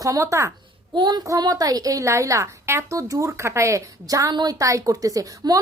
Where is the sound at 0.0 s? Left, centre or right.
Right.